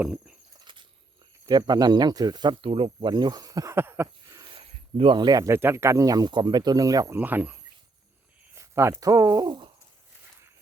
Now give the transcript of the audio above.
แต่ปานนั้นยังถืกศัตรูรบกวนอยู่ ด้วงแรดเลยจัดการยำกล่อมไปตัวหนึ่งแล้วมาหัน ปาดโธ่